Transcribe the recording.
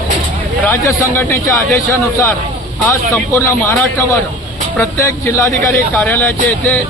राज्य संघटनेच्या आदेशानुसार आज संपूर्ण महाराष्ट्रभर प्रत्येक जिल्हाधिकारी कार्यालयाच्या येथे.